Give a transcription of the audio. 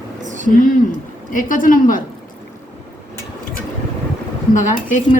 एकच नंबर. बघा, एक.